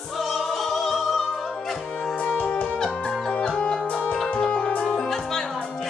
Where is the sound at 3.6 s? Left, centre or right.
Left.